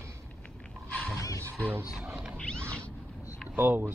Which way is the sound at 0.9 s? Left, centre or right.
Centre.